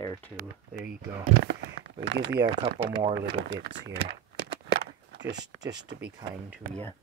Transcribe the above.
There too. There you go. We'll give you a couple more little bits here. Just to be kind to you.